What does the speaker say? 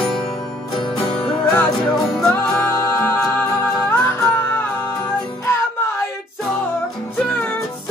I don't mind. Am I a tortured